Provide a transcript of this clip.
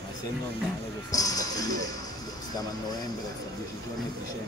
Ma se è normale questa roba qui, stiamo a novembre, fra 10 giorni è dicembre.